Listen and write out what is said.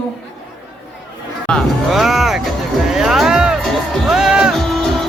વાહ.